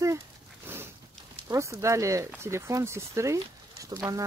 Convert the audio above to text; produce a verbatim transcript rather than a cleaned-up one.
Просто дали телефон сестры, чтобы она